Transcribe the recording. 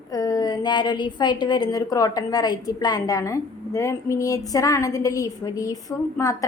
Narrow ലീഫായിട്ട് വരുന്നൊരു croton variety plant ആണ്. ഇത് മിനിയേച്ചറാണ് ഇതിന്റെ ലീഫ് മാത്രം.